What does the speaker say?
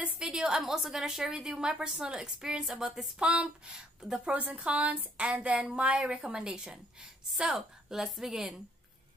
This video, I'm also gonna share with you my personal experience about this pump, the pros and cons, and then my recommendation. So let's begin.